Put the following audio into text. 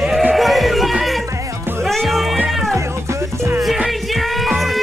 Where you at? Where you at?